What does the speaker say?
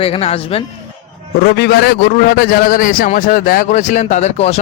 এখানে আসবেন। রবিবারে গরুর হাটে যারা যারা এসে আমার সাথে দেখা করেছিলেন তাদেরকে অসংখ্য।